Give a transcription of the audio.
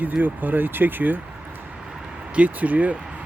Gidiyor, parayı çekiyor. Getiriyor.